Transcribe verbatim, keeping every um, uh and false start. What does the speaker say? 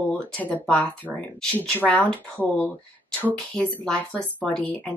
To the bathroom. She drowned Paul, took his lifeless body and